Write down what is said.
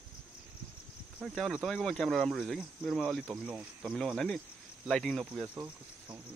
Camera तपाईँकोमा camera राम्रो रहेछ कि, मेरोमा अलिक धमिलो आउँछ। धमिलो भन्दा नि लाइटिङ नपुगे जस्तो कस्तो आउँछ।